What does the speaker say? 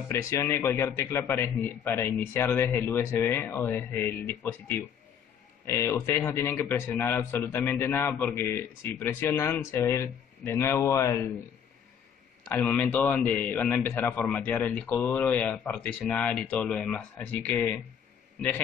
Presione cualquier tecla para iniciar desde el USB o desde el dispositivo. Ustedes no tienen que presionar absolutamente nada, porque si presionan se va a ir de nuevo al momento donde van a empezar a formatear el disco duro y a particionar y todo lo demás. Así que dejen.